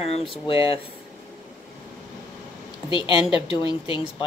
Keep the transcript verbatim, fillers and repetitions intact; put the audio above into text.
Terms with the end of doing things by